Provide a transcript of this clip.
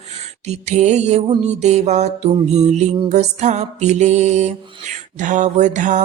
तिथे येऊनी देवा तुम्ही लिंग स्थापिले. धाव धाव.